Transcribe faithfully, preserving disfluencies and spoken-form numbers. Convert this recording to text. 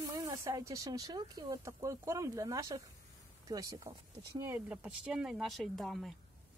Мы на сайте Шиншилки вот такой корм для наших песиков. Точнее, для почтенной нашей дамы.